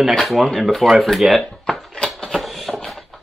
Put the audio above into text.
The next one, and before I forget,